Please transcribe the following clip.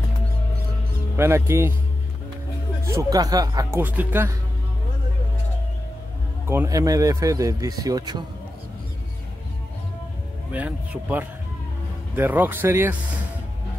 Ven aquí su caja acústica con MDF de 18. Vean su par de Rock Series.